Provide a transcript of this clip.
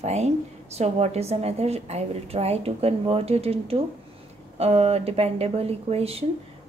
Fine. So what is the method? I will try to convert it into a dependable equation.